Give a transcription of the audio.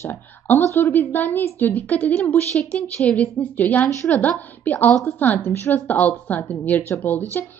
Ama soru bizden ne istiyor? Dikkat edelim, bu şeklin çevresini istiyor. Yani şurada bir 6 santim, şurası da 6 santim yarıçap olduğu için.